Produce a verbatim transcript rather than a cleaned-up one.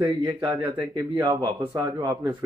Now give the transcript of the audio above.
ये कहा जाता है कि भी आप वापस आ जाओ, आपने।